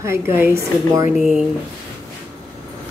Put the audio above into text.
Hi guys, good morning.